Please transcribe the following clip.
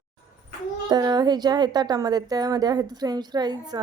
तर हे जे आहे ताटामध्ये, त्यामध्ये आहेत फ्रेंच फ्राईज.